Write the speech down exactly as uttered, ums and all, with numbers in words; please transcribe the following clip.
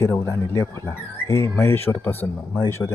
फिरवला आणि लेफ्टला हे महेश्वर प्रसन्न महेश्वर.